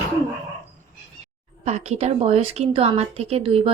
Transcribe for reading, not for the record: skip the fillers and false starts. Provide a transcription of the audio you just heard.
পাখিটার বয়স কিন্তু আমার থেকে 2